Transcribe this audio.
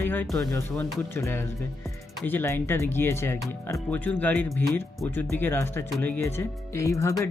হয়তো যশবন্তপুর চলে আসবে। এই যে লাইনটা গিয়েছে আর কি, আর প্রচুর গাড়ির ভিড়, প্রচুর দিকে রাস্তা চলে গিয়েছে। এইভাবে।